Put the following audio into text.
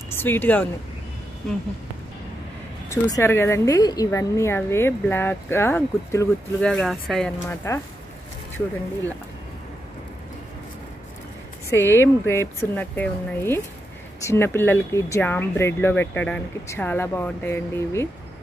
స్వీట్గా ఉంది. చూసారు కదండి, ఇవన్నీ అవే బ్లాక్గా గుత్తులు గుత్తులుగా కాసాయి అన్నమాట. చూడండి, ఇలా సేమ్ గ్రేప్స్ ఉన్నట్టే ఉన్నాయి. చిన్నపిల్లలకి జామ్ బ్రెడ్లో పెట్టడానికి చాలా బాగుంటాయండి ఇవి.